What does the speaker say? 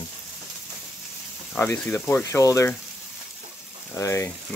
Obviously the pork shoulder. I